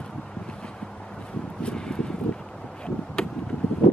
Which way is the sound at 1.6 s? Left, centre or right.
Left.